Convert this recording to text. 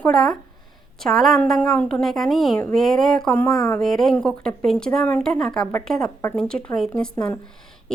కూడా చాలా అందంగా ఉంటున్నాయి. కానీ వేరే కొమ్మ వేరే ఇంకొకటి పెంచుదామంటే నాకు అవ్వట్లేదు. అప్పటి నుంచి ప్రయత్నిస్తున్నాను.